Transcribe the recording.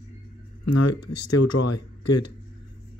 Nope, it's still dry. Good.